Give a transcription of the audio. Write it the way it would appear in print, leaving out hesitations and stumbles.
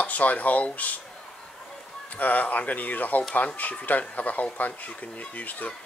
Outside holes, I'm going to use a hole punch. If you don't have a hole punch, you can use the